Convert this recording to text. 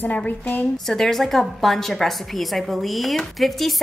And everything. So there's like a bunch of recipes. I believe 57